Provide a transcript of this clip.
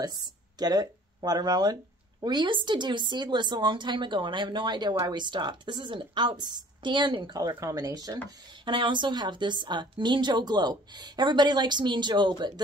Get it? Watermelon? We used to do seedless a long time ago, and I have no idea why we stopped. This is an outstanding color combination. And I also have this Mean Joe Glow. Everybody likes Mean Joe, but